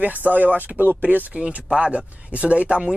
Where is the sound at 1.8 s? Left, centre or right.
Right.